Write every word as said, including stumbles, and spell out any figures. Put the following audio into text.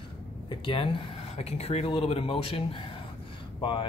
Again, I can create a little bit of motion by